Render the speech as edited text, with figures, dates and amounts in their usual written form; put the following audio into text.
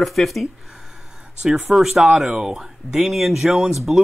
To 50. So your first auto, Damian Jones, blue.